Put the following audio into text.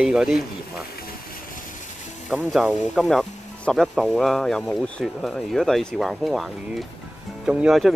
嗰啲鹽啊。咁就今日11度啦，又冇雪啦。如果第二時橫風橫雨，仲要喺出。